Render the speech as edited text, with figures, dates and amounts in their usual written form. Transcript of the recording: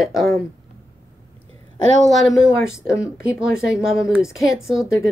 I know a lot of people are saying Mamamoo is canceled. They're going